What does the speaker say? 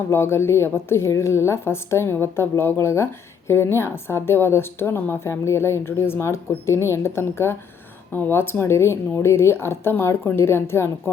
ವ್ಲಾಗಲ್ಲಿ ಯಾವತ್ತೂ ಹೇಳಿರಲಿಲ್ಲ. First time ಇವತ್ತು ವ್ಲಾಗ್ ಒಳಗೆ ಹೇಳೀನಿ. ಸಾಧ್ಯವಾದಷ್ಟು ನಮ್ಮ ಫ್ಯಾಮ್ಲಿ ಎಲ್ಲ ಇಂಟ್ರೊಡ್ಯೂಸ್ ಮಾಡಿಕೊಟ್ಟೀನಿ. ಎಂಡ್ ತನಕ ವಾಚ್ ಮಾಡಿರಿ, ನೋಡಿರಿ, ಅರ್ಥ ಮಾಡ್ಕೊಂಡಿರಿ ಅಂಥೇಳಿ.